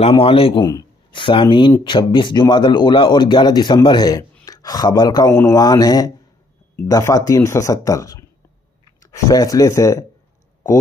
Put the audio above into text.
अस्सलामुअलैकुम सामीन, 26 जुमादल ऊला और 11 दिसंबर है। ख़बर का उन्वान है दफ़ा 370 फ़ैसले से।